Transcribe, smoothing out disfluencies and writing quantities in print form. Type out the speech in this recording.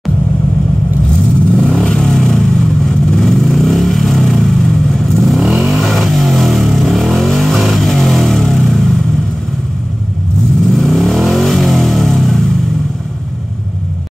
(no speech)